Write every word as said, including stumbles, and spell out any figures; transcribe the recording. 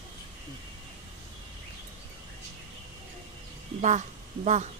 বাহ বাহ।